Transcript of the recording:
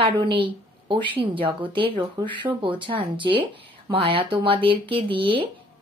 কারণ এই অসীম জগতের রহস্য বোঝান যে মায়া তোমাদেরকে দিয়ে।